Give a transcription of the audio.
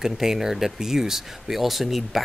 Container that we use. We also need